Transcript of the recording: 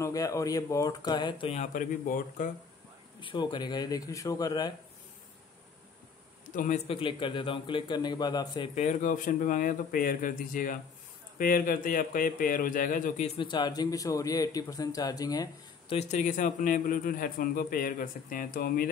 हो गया। और ये बॉट का है तो यहाँ पर भी बॉट का शो करेगा। ये देखिए शो कर रहा है, तो मैं इस पर क्लिक कर देता हूँ। क्लिक करने के बाद आपसे पेयर का ऑप्शन पे मांगेगा तो पेयर कर दीजिएगा। पेयर करते ही आपका ये पेयर हो जाएगा, जो कि इसमें चार्जिंग भी शो हो रही है, 80% चार्जिंग है। तो इस तरीके से हम अपने ब्लूटूथ हेडफोन को पेयर कर सकते हैं। तो उम्मीद।